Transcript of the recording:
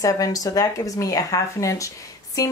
7, so that gives me a half an inch seam.